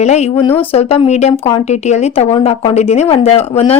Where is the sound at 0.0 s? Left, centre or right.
Left.